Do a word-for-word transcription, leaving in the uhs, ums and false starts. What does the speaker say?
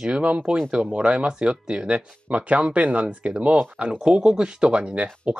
じゅうまんポイントがもらえますよっていうね、まあ、キャンペーンなんですけども、あの、広告費とかにね、お